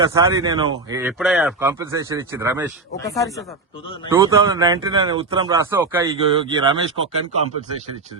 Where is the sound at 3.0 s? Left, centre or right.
Centre.